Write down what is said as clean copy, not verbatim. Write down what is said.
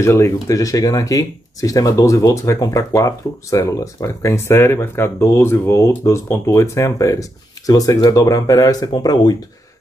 Leigo que esteja chegando aqui, sistema 12 volts, você vai comprar 4 células. Vai ficar em série, vai ficar 12 volts, 12.8, 100 amperes. Se você quiser dobrar amperagem, você compra 8.